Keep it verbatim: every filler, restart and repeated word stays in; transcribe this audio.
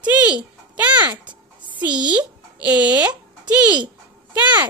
T, cat. C A T, cat.